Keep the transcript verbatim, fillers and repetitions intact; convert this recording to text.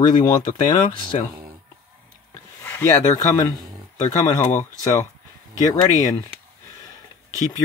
Really want the Thanos, so yeah, they're coming. They're coming, homo. So get ready and keep your